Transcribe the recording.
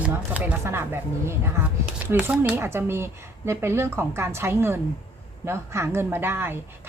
เนาะจะเป็นลักษณะแบบนี้นะคะ หรือช่วงนี้อาจจะมีเป็นเรื่องของการใช้เงิน เนาะหาเงินมาได้